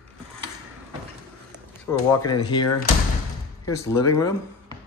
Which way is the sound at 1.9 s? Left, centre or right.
Centre.